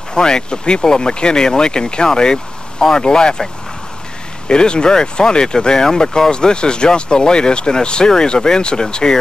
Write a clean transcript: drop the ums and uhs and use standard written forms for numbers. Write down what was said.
Prank, the people of McKinney and Lincoln County aren't laughing. It isn't very funny to them because this is just the latest in a series of incidents here.